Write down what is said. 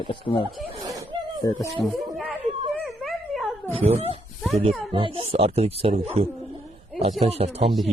Açıklama yap. Evet, açıklama. Şu. Dur dur. Şu arkadaki sarı şu. Arkadaşlar tam bir